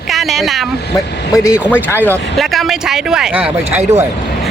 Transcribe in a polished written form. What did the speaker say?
กล้าแนะนำ ไม่ดีคงไม่ใช้หรอก แล้วก็ไม่ใช้ด้วย ไม่ใช้ด้วย